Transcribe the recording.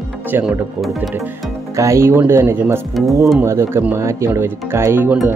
അങ്ങോട്ട് കൊടുത്തിട്ട് കൈ കൊണ്ട് തന്നെ ചുമ്മാ സ്പൂണും അതൊക്കെ മാറ്റി അങ്ങോട്ട് വെച്ച് കൈ കൊണ്ട്.